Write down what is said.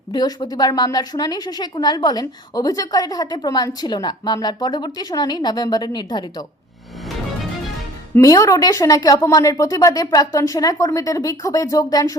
বৃহস্পতিবার মামলার শুনানি শেষে কুণাল বলেন, অভিযোগকারীর হাতে প্রমাণ ছিল না। মামলার পরবর্তী শুনানি নভেম্বরে নির্ধারিত। মেয়ো রোডে সেনাকে অপমানের প্রতিবাদে প্রাক্তন সেনাকর্মীদের বিক্ষোভে যোগ দেন।